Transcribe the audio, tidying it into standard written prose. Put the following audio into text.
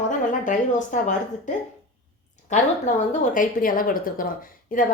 தான் நல்லா ட்ரை ரோஸ்ட்டாக வறுத்துட்டு கருவேப்பிலை வந்து ஒரு கைப்பிடி அளவு எடுத்துக்கிறோம். இதை.